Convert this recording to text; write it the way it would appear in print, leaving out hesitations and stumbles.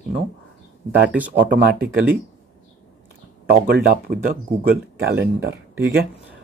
That is automatically toggled up with the Google Calendar, ठीक है।